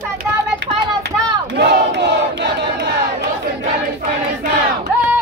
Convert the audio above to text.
And damage finance now! No more blah blah blah. Loss and damage finance now! No.